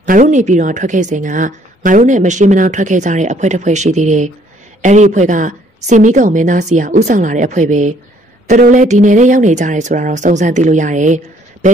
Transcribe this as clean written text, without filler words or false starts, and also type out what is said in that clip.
ငါတို့နေပြည်တော်ထွက်ခဲ့စဉ်ကငါတို့နဲ့မရှိမနှောင်းထွက်ခဲ့ကြတဲ့အဖွဲ့တစ်ဖွဲ့ရှိသေးတယ်။အဲ့ဒီအဖွဲ့ကစီမီကောင်မင်းသားစီကဥဆောင်လာတဲ့အဖွဲ့ပဲ။သူတို့လည်းဒီနယ်ထဲရောက်နေကြတယ်ဆိုတာတော့စုံစမ်းသိလို့ရတယ်။ဘယ်